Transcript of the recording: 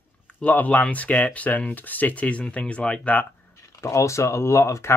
A lot of landscapes and cities and things like that, but also a lot of